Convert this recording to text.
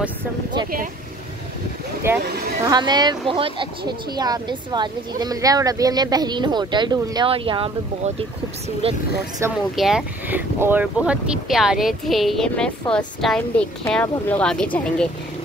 मौसम चेक करते हैं। हमें बहुत अच्छी अच्छी यहाँ पे स्वाद में चीज़ें मिल रही हैं और अभी हमने बहरीन होटल ढूंढना है और यहाँ पे बहुत ही खूबसूरत मौसम हो गया है और बहुत ही प्यारे थे ये, मैं फ़र्स्ट टाइम देखे हैं। अब हम लोग आगे जाएंगे।